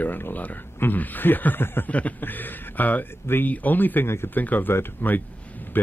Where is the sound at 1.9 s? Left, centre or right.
Left.